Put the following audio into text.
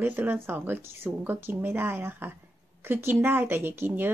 เลสเตอรอล2ก็สูงก็กินไม่ได้นะคะ คือกินได้แต่อย่ากินเยอะ